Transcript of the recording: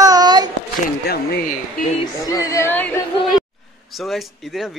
എന്റെ അമ്മേ. So guys, ഇതിനെ.